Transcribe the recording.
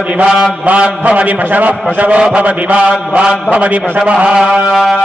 वाग्वाग्भवति पशवः पशवो भवति वाग्वाग्भवति पशवः।